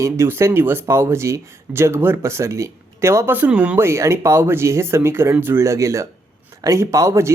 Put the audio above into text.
दिवसेंदिवस पावभाजी जगभर पसरली. तेव्हापासून मुंबई आणि पावभाजी हे समीकरण जुळलं गेलं आणि ही पावभाजी.